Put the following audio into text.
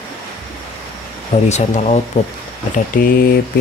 Horizontal output ada di.